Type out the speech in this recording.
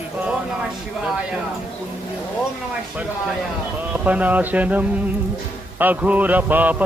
ఓం నమః శివాయ, ఓం నమః శివాయ. పాపనాశనం అఘోర పాప.